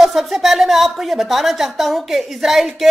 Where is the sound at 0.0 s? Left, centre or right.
Centre.